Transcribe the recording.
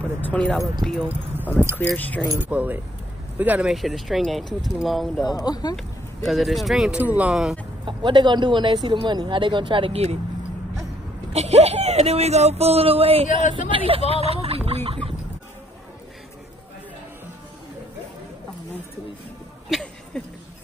Put a $20 bill on a clear string. Pull it. We got to make sure the string ain't too long though. Because if the string too long, what they going to do when they see the money? How they going to try to get it? And then we going to pull it away. Yo, if somebody fall, I'm going to be weak. Oh, that's too easy.